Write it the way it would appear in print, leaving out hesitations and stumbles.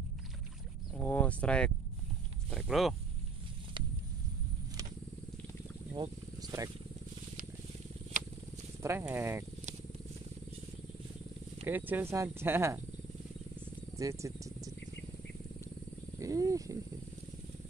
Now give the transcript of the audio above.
Oh, strike. Strike, bro. Oh, strike. Strike. Kecil saja.